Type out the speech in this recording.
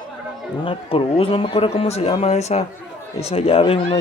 Una cruz, no me acuerdo cómo se llama esa llave, una